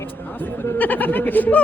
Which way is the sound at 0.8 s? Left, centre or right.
Left.